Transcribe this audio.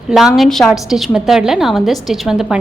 Long and short stitch மெத்தடில் நான் வந்து ஸ்டிச் வந்து